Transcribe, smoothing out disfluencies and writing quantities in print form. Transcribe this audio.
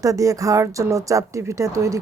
দিয়ে খাওয়ার জন্য চাপটি পিঠা তৈরি।